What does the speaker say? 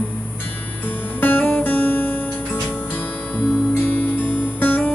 (no speech)